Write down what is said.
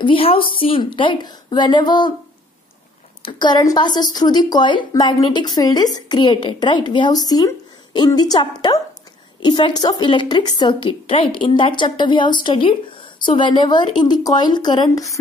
We have seen, right, whenever current passes through the coil, magnetic field is created, right? We have seen in the chapter effects of electric circuit, right? In that chapter we have studied. So whenever in the coil current